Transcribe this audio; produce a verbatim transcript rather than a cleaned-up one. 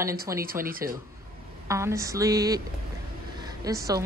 In twenty twenty-two. Honestly, it's so